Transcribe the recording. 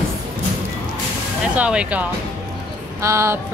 That's what we got.